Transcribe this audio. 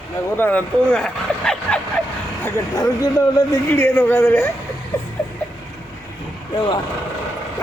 நான் கூட தூங்க அங்கே டருக்குன்னு உடனே திக்கிடி உட்காந்துரு. ஏவா.